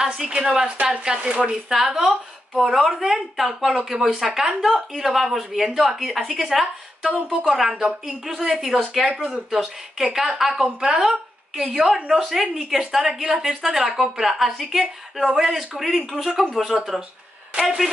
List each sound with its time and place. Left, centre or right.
0.0 s a woman's voice: centre
1.2 s speech: right
1.5 s a woman's voice: centre
7.0 s a woman's voice: centre
9.2 s a woman's voice: centre